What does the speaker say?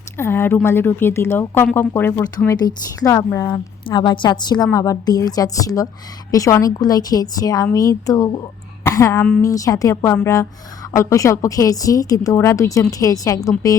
রুমালি রুটি দিল, কম কম করে প্রথমে দিচ্ছিল, আমরা আবার চাচ্ছিলাম, আবার দিয়ে যাচ্ছিল। বেশ অনেকগুলাই খেয়েছে। আমি সাথী আপু আমরা অল্প স্বল্প খেয়েছি, কিন্তু ওরা দুইজন খেয়েছে একদম পেট।